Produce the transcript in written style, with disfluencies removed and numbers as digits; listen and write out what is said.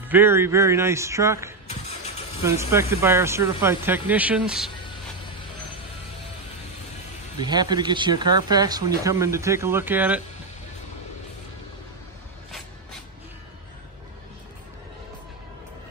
Very, very nice truck. It's been inspected by our certified technicians. Be happy to get you a Carfax when you come in to take a look at it.